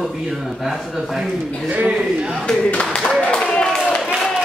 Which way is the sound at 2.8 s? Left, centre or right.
Centre.